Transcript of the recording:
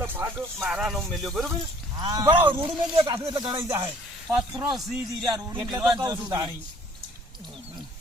ભાગ મારા નો મેલ્યો, બરોબર? બરાબર, રોડું મેં એક હાથે એટલે ગણાઈ જાય. પથરો સી દીરા રોડ. એટલે તો કહું છું તાણી.